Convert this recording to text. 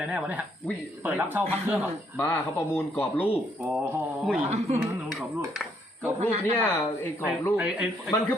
แน่วะเนี่ย อุ้ย เปิดรับเช่าพระเครื่องเหรอ บ้าเขาประมูลกรอบรูป โอ้โห อุ้ย หนูกรอบรูป กรอบรูปเนี่ยไอ้กรอบรูป ไอ้ มันคือ